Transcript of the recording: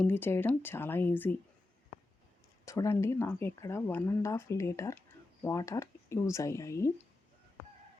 బూందీ చేయడం చాలా ఈజీ. చూడండి, నాకు ఇక్కడ 1.5 litre water use అయ్యాయి.